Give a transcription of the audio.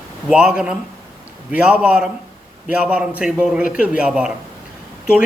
வாகனம், வியாபாரம், வியாபாரம் செய்பவர்களுக்கு வியாபாரம்.